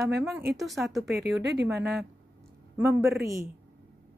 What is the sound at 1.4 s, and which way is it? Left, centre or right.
Speech, right.